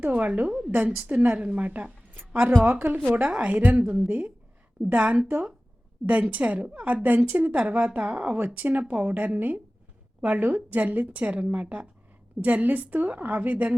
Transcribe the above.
వాళ్ళు దంచుతున్నారనమాట. ఆ రోకలు కూడా ఐరన్ది ఉంది, దాంతో దంచారు. ఆ దంచిన తర్వాత ఆ వచ్చిన పౌడర్ని వాళ్ళు జల్లించారనమాట. జల్లిస్తూ ఆ విధంగా.